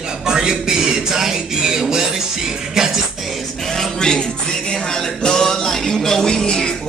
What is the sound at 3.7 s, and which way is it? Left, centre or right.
Music, centre.